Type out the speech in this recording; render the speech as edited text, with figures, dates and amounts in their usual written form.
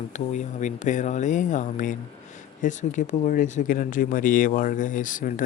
தூய ஆவியின் பெயராலே ஆமேன். இயேசுக்கே புகழ், இயேசுக்கே நன்றி. மரியே வாழ்க. இயேசுவின்.